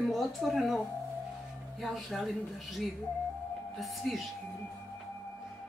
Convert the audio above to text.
Otvoreno, ja želim da živim, da svi živimo.